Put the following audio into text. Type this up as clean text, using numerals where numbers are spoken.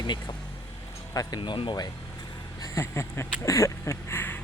นิคครับ ถ้าขึ้นโน้นบ่ไหว